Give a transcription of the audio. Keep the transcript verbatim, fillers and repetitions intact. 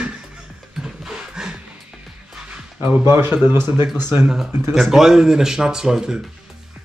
Aber Baruch hat etwas entdeckt, was sein Interesse Der goldene Schnatz, Leute.